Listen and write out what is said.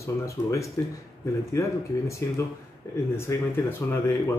Zona suroeste de la entidad, lo que viene siendo necesariamente la zona de